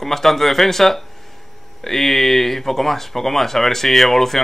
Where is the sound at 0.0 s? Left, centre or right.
Centre.